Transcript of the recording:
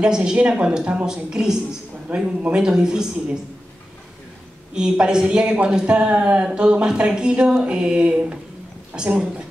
Se llenan cuando estamos en crisis, cuando hay momentos difíciles. Y parecería que cuando está todo más tranquilo, hacemos otras